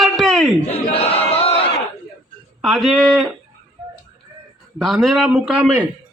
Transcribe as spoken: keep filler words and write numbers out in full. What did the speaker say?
Party. આજે ધાનેરા મુકામે.